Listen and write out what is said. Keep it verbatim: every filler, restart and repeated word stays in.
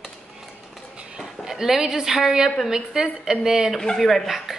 Let me just hurry up and mix this and then we'll be right back.